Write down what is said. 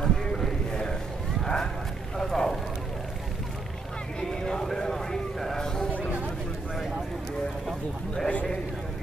Jubilee year and a golden year. She also agreed to have all these displayed this year dedicated.